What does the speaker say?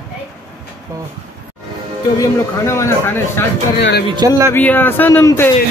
तो अभी हम लोग खाना वाना खाना स्टार्ट कर रहे हैं और अभी चल रहा भी है सनम तेरी।